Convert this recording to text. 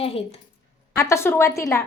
आहेत. आता सुरुवातीला.